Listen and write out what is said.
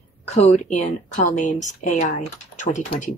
Code in Colnames AI 2021.